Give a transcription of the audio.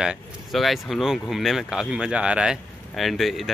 So guys हम लोगों को घूमने में काफ़ी मज़ा आ रहा है। एंड इधर।